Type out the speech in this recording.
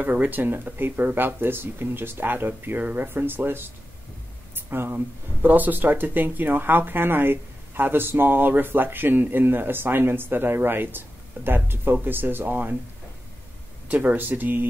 Ever written a paper about this, you can just add up your reference list. But also start to think, how can I have a small reflection in the assignments that I write that focuses on diversity?